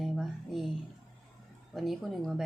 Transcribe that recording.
วะนี่ วันนี้คุณหนึ่งมาแบ่ง